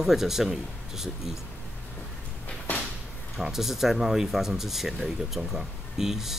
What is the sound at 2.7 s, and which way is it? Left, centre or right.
Drawer open or close, left.